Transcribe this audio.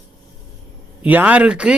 யாருக்கு?